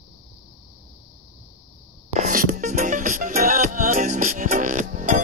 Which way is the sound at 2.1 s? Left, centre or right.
Right.